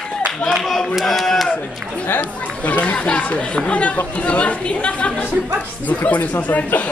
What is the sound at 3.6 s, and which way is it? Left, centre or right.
Speech, left.